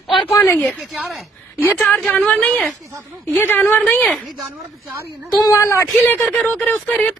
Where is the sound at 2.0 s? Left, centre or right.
Left.